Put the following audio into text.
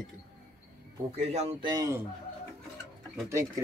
Porque já não tem.